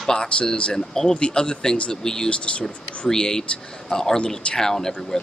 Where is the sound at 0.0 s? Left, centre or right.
Centre.